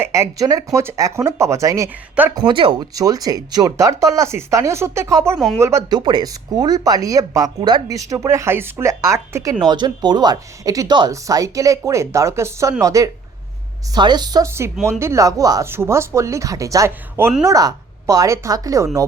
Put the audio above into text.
একজনের খোঁজ এখনও পাওয়া যায়নি। তার খোঁজেও চলছে জোরদার তল্লাশি। স্থানীয় সূত্রে খবর, মঙ্গলবার দুপুরে স্কুল পালিয়ে বাঁকুড়ার বিষ্ণুপুরের হাই স্কুলে 8 থেকে 9 জন পড়ুয়ার একটি দল সাইকেলে করে দ্বারকেশ্বর নদের ষাঁড়েশ্বর শিব মন্দির লাগোয়া সুভাষপল্লী ঘাটে যায়। অন্যরা পাড়ে থাকলেও।